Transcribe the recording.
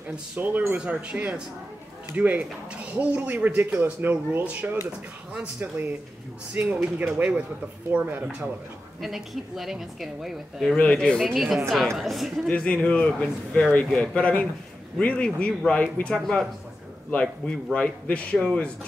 And Solar was our chance to do a totally ridiculous no rules show that's constantly seeing what we can get away with with the format of television. And they keep letting us get away with it. They really do. They need to stop us. Disney and Hulu have been very good. But I mean, really, we write, we talk about, like, we write, this show is